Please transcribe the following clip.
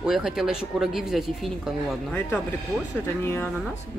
Ой, я хотела еще кураги взять и финика, ну ладно. А это абрикос, это не ананас?